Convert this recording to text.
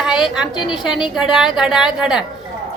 आहे. आमची निशाणी घड्याळ, घड्याळ, घड्याळ.